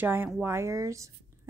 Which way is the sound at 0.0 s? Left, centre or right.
Centre.